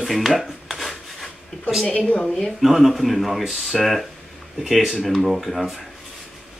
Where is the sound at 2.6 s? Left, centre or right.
Centre.